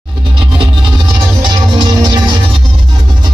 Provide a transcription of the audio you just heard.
(no speech)